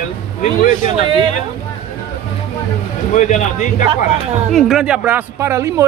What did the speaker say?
Limoeiro de Anadia. Limoeiro de Anadia e Taquarana. Um grande abraço para Limoeiro.